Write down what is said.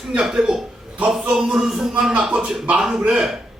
생략되고 덥석 무는 순간 낚아채 말로 그래.